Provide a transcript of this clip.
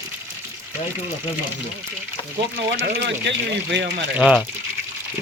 કોકનો order લેવો હોય તો કહેજો ઈ ભાઈ અમારે. હા.